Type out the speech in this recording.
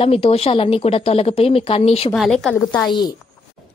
మీ దోషాలన్నీ కూడా తొలగిపోయి మీకు అన్ని శుభాలే కలుగుతాయి.